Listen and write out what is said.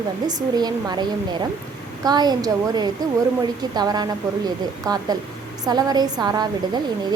வந்து சூரியன் மறையும் நேரம். கா என்ற ஓர் எழுத்து ஒரு மொழிக்கு தவறான பொருள் எது? காத்தல். சலவரை சாரா விடுதல் இனிதே.